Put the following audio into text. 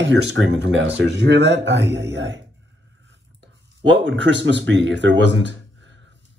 I hear screaming from downstairs. Did you hear that? Ay, ay, ay. What would Christmas be if there wasn't